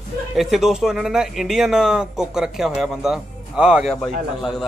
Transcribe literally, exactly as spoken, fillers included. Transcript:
ایتھے دوستو ایہناں نے نا انڈین کک رکھیا ہویا بندہ۔ آ آ گیا بائی مینوں لگدا۔